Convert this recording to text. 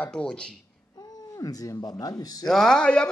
Katooki. Nze mbamanyi.